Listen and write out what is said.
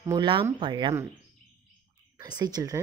முலாம் பழம். See children.